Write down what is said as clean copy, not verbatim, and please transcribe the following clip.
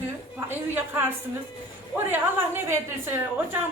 Evi yakarsınız. Oraya Allah ne verdiyse ocağın.